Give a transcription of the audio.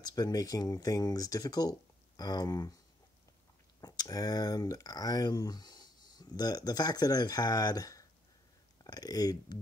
It's been making things difficult. And the fact that I've had a